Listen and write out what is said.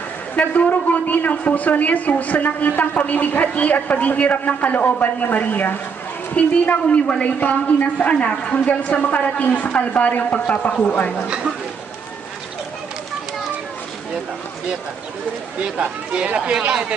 Nagdurugo din ang puso ni Jesus sa nakitang pamimighati at paghihirap ng kalooban ni Maria. Hindi na humiwalay pa ang ina sa anak hanggang sa makarating sa Kalbaryong pagpapakuan. Pieta, Pieta, Pieta, Pieta.